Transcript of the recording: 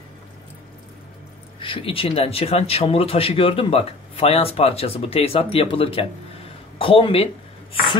Şu içinden çıkan çamuru taşı gördün mü bak. Fayans parçası bu tesisat yapılırken. Kombin su.